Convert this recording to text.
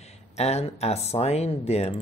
and assign them.